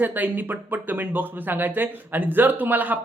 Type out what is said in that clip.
ताईंनी पटपट कमेंट बॉक्समध्ये सांगायचंय. आणि जर तुम्हाला हा